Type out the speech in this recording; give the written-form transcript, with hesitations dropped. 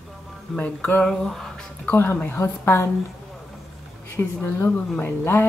My girl, I call her my husband. She's the love of my life.